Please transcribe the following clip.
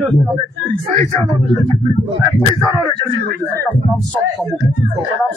Brisé au nom de Jésus. Brisé au nom de Jésus. Son âme sort de tombeau. Son âme.